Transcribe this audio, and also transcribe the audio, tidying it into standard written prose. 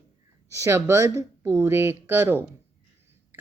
شبد پورے کرو۔